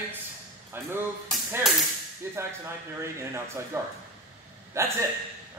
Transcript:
I move, he parries, he attacks, and I parry in an outside guard. That's it.